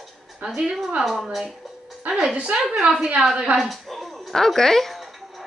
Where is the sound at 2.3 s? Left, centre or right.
Centre.